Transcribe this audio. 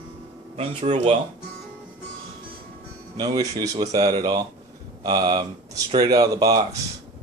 Runs real well. No issues with that at all. Straight out of the box.